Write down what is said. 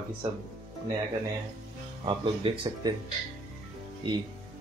बाकी सब नया का नया है, आप लोग देख सकते हैं। ये।